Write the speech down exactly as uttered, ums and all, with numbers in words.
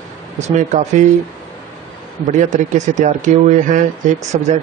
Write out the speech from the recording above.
उसमें काफ़ी बढ़िया तरीके से तैयार किए हुए हैं। एक सब्जेक्ट।